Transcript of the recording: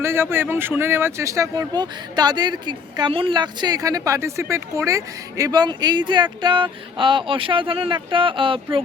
যাব এবং শুনে নেওয়ার চেষ্টা করব তাদের কেমন লাগছে এখানে পার্টিসিপেট করে এবং এই যে একটা অসাধারণ একটা।